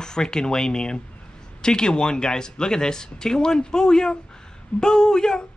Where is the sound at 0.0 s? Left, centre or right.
Left.